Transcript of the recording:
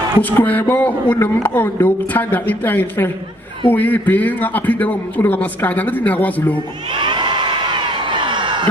Usigwebo unomqondo wokuthanda into enhle, uyibhinca aphinde abe umculo kaMaskandi. Angithi niyakwazi lokho.